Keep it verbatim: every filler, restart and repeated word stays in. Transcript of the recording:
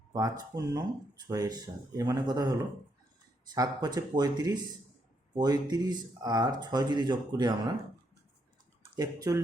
পাঁচ পূর্ণ ছয়ের সাত। এর মানে কথা হলো সাত পাঁচে পঁয়ত্রিশ, পঁয়ত্রিশ আর ছয় যদি যোগ করি আমরা একচল্লিশ।